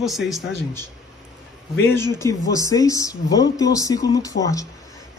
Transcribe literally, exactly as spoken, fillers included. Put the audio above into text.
Vocês, tá, gente? Vejo que vocês vão ter um ciclo muito forte.